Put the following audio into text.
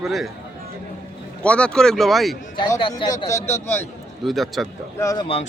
রে ক দাঁত করে এগুলো ভাই? চার দাঁত ভাই। দুই দাঁত, চার দাঁত। মাংস।